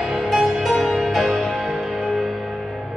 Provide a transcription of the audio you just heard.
(no speech)